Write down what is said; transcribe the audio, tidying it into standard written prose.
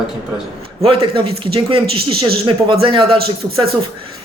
Takiej imprezie. Wojtek Nowicki, dziękuję Ci ślicznie, życzymy powodzenia, dalszych sukcesów.